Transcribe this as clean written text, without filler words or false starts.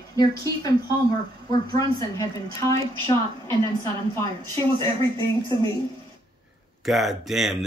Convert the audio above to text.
Near Keefe and Palmer, where Brunson had been tied, shot, and then set on fire. She was everything to me. God damn.